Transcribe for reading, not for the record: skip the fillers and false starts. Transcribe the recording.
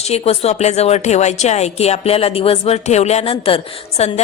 अशी एक वस्तू आपल्याजवळ ठेवायची आहे की आपल्याला दिवसभर ठेवल्यानंतर संध्या.